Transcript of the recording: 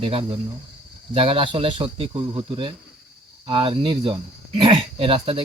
দেখার জন্য। জায়গাটা আসলে সত্যি খুবই ভুতুড়ে আর নির্জন। এই রাস্তা।